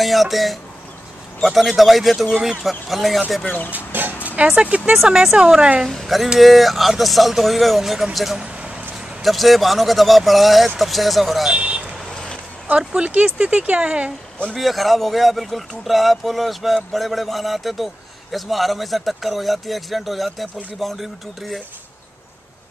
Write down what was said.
नहीं आते हैं, पता नहीं दवाई देते हुए भी फल नहीं आते हैं पेड़ों में। ऐसा कितने समय से हो रहा है? करीब ये 8-10 साल तो हो ही गए होंगे कम से कम। जब से वाहनों का दबाव बढ़ा है तब से ऐसा हो रहा है। और पुल की स्थिति क्या है? पुल भी ये खराब हो गया, बिल्कुल टूट रहा है पुल। इसमें बड़े बड़े वाहन आते तो इसमें हर हमेशा टक्कर हो जाती है, एक्सीडेंट हो जाते हैं। पुल की बाउंड्री भी टूट रही है।